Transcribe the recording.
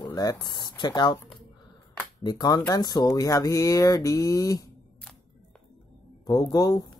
Let's check out the contents. So we have here the Pogo.